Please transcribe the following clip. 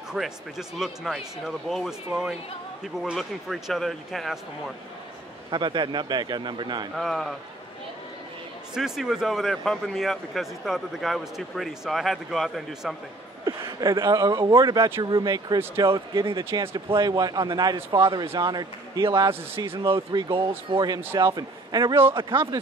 Crisp. It just looked nice. You know, the ball was flowing. People were looking for each other. You can't ask for more. How about that nutmeg on number 9? Susie was over there pumping me up because he thought that the guy was too pretty, so I had to go out there and do something. And a word about your roommate, Chris Toth, getting the chance to play on the night his father is honored. He allows a season-low 3 goals for himself and a real confidence.